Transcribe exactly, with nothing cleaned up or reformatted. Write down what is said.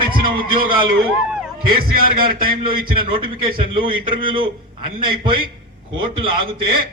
ఇచ్చిన ఉద్యోగాలు, కేసీఆర్ గారి టైంలో ఇచ్చిన నోటిఫికేషన్లు, ఇంటర్వ్యూలు అన్ని అయిపోయి కోర్టులు ఆగితే.